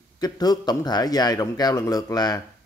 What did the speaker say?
Kích thước tổng thể dài rộng cao lần lượt là.